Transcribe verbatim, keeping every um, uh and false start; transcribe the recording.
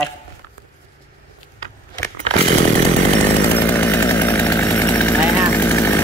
Đây ha.